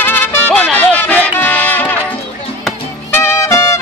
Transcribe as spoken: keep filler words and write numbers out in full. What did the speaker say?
Una, dos, tres.